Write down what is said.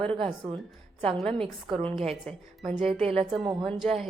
घासून चांगलं मिक्स करून घ्यायचं आहे. म्हणजे तेलाचं मोहन जे आहे.